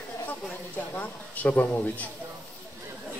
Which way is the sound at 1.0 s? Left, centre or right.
Left.